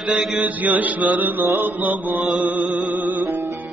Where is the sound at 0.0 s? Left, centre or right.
Centre.